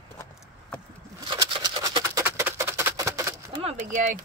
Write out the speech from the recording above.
Come on, big guy.